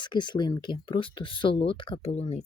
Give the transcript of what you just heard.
Кислинки, просто солодка полуниця.